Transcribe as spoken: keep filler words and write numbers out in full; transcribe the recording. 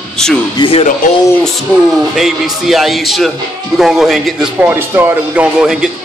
Shoot, you hear the old school A B C Aisha. We're gonna go ahead and get this party started. We're gonna go ahead and get